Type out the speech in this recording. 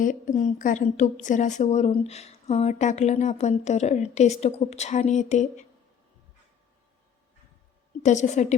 कारण तूप जरासं वरून टाकलं ना आपण तर टेस्ट खूप छान येते. त्याच्यासाठी.